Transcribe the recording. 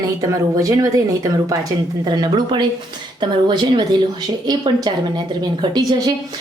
નહીં તમારું વજન વધે, નહીં તમારું પાચન તંત્ર નબળું પડે. તમારું વજન વધેલું હશે એ પણ 4 મહિના દરમિયાન ઘટી જશે.